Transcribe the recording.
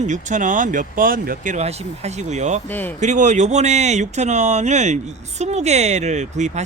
6,000원 몇 번 몇 개로 하시고요. 네. 그리고 요번에 6,000원을 20개를 구입하시면.